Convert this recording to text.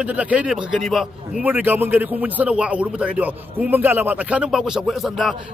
Da kai ne baka gani ba, mu mun riga mun gani, kuma mun ji sanarwa a wurin mutane da yawa, kuma mun ga alama tsakanin Bago Shagon 'yan sanda.